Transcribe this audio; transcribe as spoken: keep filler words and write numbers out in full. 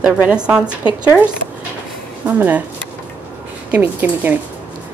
The Renaissance Pictures. I'm gonna, gimme, gimme, gimme.